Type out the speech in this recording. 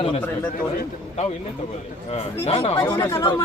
ತಾವು ಇಲ್ಲೇ ತಗೊಳ್ಳಿ. ನಾನು ಅವಕಾಶ.